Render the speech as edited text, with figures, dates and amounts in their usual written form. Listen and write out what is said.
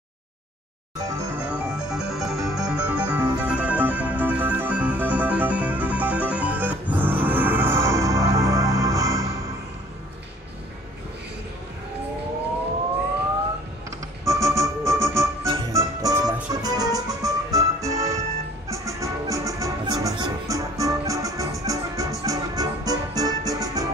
Damn, that's massive. That's massive.